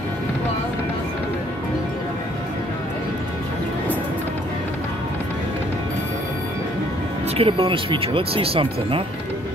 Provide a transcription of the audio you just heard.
Let's get a bonus feature. Let's see something, huh?